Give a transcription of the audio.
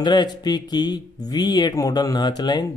15 HP की V8 model ना चलाएं।